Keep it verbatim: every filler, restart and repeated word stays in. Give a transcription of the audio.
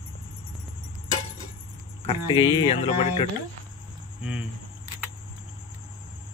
కరెక్ట్గా వెయ్యి, అందులో పడేటట్టు. ఉమ్.